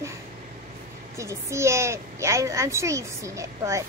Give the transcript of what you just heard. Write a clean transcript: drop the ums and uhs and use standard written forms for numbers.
Did you see it? Yeah, I'm sure you've seen it, but.